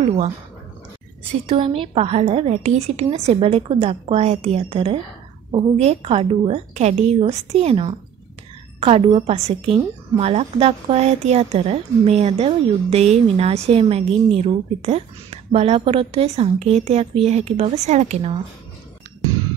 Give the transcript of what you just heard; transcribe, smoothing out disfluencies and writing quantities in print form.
පුළුවන්. සිතුවමේ පහළ වැටී සිටින සෙබළෙකු දක්වා ඇති අතර ඔහුගේ කඩුව කැඩී ගොස් තියෙනවා. කඩුව පසෙකින් මලක් දක්වා ඇති අතර මෙයද යුද්ධයේ විනාශය මැගින් නිරූපිත බලාපොරොත්තුවේ සංකේතයක් විය හැකි බව සැලකෙනවා.